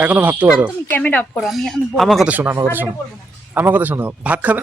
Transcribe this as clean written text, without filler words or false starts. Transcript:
এখনো ভাবতে পারো? তুমি ক্যামেরা অফ করো, আমি আমার কথা শোনো, আমার কথা শোনো, আমার কথা শোনো। ভাত খাবে?